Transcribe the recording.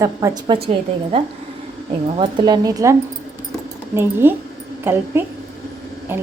పచ్చి పచ్చిగా అవుతాయి కదా. ఇగో వత్తులన్నీ ఇట్లా నెయ్యి కలిపి.